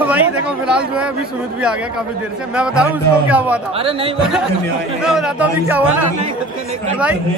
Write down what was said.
भाई देखो फिलहाल जो है अभी सुमित भी आ गया काफी देर से। मैं बता रहा हूँ उसको क्या हुआ था। अरे नहीं वो मैं बताता हूँ अभी क्या हुआ ना भाई।